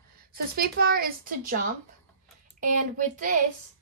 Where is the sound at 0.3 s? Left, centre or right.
Right.